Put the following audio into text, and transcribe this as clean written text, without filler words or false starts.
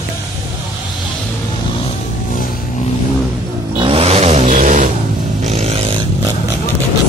(no speech)